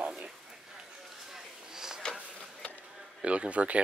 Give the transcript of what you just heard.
You're looking for a